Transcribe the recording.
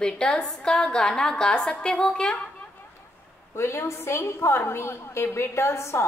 Beatles का गाना गा सकते हो क्या? Will you sing for me a Beatles song?